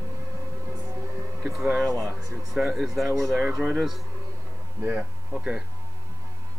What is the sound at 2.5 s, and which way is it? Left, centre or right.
Speech, centre.